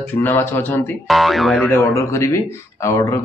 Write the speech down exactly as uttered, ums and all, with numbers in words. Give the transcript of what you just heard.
ଚୁନା ମାଛ ଅଛନ୍ତି। ମୁଁ ଭାବିଲି ଏଇଟା ଅର୍ଡ଼ର କରିବି ଆଉ ଅର୍ଡ଼ର।